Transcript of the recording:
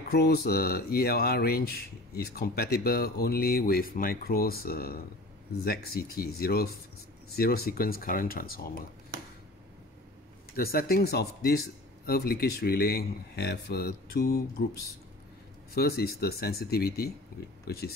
Micro's ELR range is compatible only with Micro's ZCT, zero sequence current transformer. The settings of this earth leakage relay have two groups. First is the sensitivity, which is